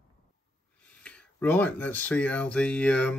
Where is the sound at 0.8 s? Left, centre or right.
Centre.